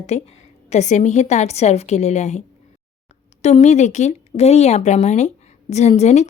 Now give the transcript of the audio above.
तसे मी हे ताट सर्व केलेले आहे. तुम्ही देखील घरी याप्रमाणे झणझणीत.